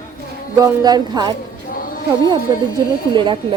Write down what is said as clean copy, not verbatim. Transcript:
গঙ্গার ঘাট সবই আপনাদের জন্য তুলে রাখলাম।